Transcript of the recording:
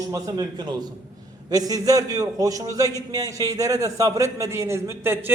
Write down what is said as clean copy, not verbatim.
Kavuşması mümkün olsun. Ve sizler diyor hoşunuza gitmeyen şeylere de sabretmediğiniz müddetçe.